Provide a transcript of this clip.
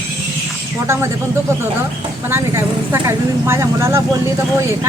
पोटामध्ये पण दुखत होतं, पण आम्ही काय बोलू, सकाळी मी माझ्या मुलाला बोलली तर हे.